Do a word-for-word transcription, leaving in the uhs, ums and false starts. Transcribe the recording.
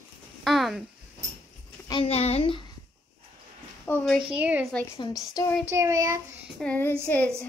Um, and then over here is like some storage area, and then this is